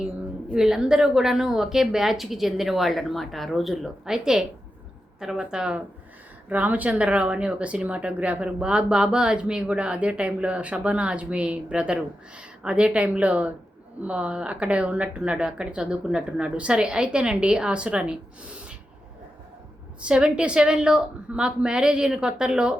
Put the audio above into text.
వీళ్ళందరూ కూడాను ఒకే బ్యాచ్కి చెందిన వాళ్ళు అనమాట ఆ రోజుల్లో. అయితే తర్వాత రామచంద్రరావు అని ఒక సినిమాటోగ్రాఫర్, బాబా ఆజ్మీ కూడా అదే టైంలో, షబానా ఆజ్మీ బ్రదరు అదే టైంలో అక్కడే ఉన్నట్టున్నాడు, అక్కడే చదువుకున్నట్టున్నాడు. సరే, అయితేనండి ఆసురాని 77లో మాకు మ్యారేజ్ అయిన కొత్తల్లో.